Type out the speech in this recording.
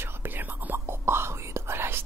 Olabilirim ama o ahu'yu da araştırdım.